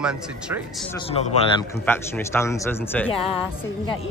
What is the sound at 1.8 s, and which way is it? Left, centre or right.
Speech, centre.